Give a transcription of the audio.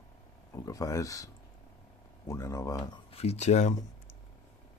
El que fa és una nova fitxa.